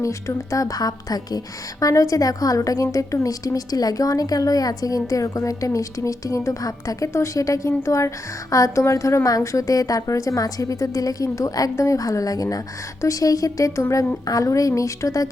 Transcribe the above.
মিষ্টতা ভাব থাকে। মানে হচ্ছে দেখো আলুটা কিন্তু একটু মিষ্টি মিষ্টি লাগে, অনেক আলুই আছে কিন্তু এরকম একটা মিষ্টি মিষ্টি কিন্তু ভাব থাকে। তো সেটা কিন্তু আর তোমার ধরো মাংসতে তারপর হচ্ছে মাছের ভিতর দিলে কিন্তু একদমই ভালো লাগে না। তো সেই ক্ষেত্রে তোমরা আলুর এই মিষ্টতা।